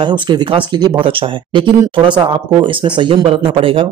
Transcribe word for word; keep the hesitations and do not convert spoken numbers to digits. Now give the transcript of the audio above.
है, उसके विकास के लिए बहुत अच्छा है। लेकिन थोड़ा सा आपको इसमें संयम बरतना पड़ेगा।